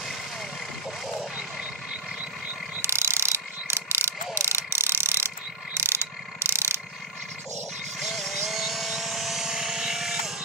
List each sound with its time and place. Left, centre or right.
2.8 s ratchet: right
4.4 s mechanisms: right
5.8 s ratchet: right
8.0 s vehicle: centre